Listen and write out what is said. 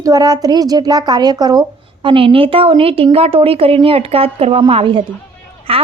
દ્વારા 30 જેટલા કાર્યકરો અને નેતાઓની ટીંગાટોળી કરીને અટકાયત કરવામાં આવી હતી. આ